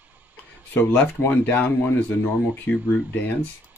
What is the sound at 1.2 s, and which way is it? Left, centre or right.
Speech, left.